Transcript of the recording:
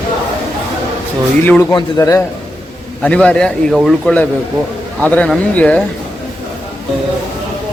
So ಇಲ್ಲಿ ಉಳ್ಕೊಂತಿದ್ದಾರೆ, ಅನಿವಾರ್ಯ, ಈಗ ಉಳ್ಕೊಳ್ಳೇಬೇಕು. ಆದರೆ ನನಗೆ.